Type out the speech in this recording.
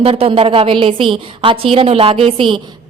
తొందరగా వెళ్ళేసి ఆ చీరను లాగేసి.